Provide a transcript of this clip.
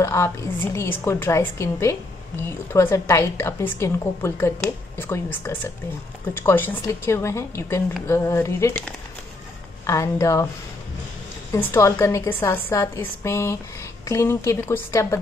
आप इजीली इसको dry skin पे थोड़ा सा टाइट अपनी स्किन को पुल करके इसको यूज़ कर सकते हैं। कुछ क्वेश्चंस लिखे हुए हैं, you can read it. And install करने के साथ साथ इसमें क्लीनिंग के भी कुछ स्टेप।